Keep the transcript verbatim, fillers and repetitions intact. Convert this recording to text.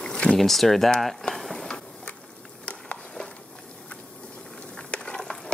You can stir that.